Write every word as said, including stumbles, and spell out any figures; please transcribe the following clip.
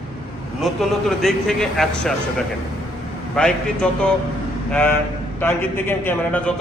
নতুন নতুন দিক থেকে একশো একশো। দেখেন বাইকটি যত টাঙ্গির দিকে ক্যামেরাটা যত।